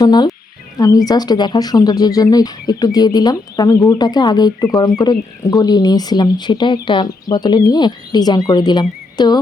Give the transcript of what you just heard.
আমি জাস্ট দেখার সৌন্দর্যের জন্য একটু দিয়ে দিলাম। আমি গুড়টাকে আগে একটু গরম করে গলিয়ে নিয়েছিলাম, সেটা একটা বোতলে নিয়ে ডিজাইন করে দিলাম। তো।